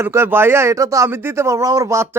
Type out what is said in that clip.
কয় ভাইয়া এটা তো আমি দিতে পারবো না, আমার বাচ্চা।